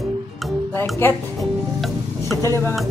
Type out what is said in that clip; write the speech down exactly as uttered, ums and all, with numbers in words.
Lengket. Situ banget.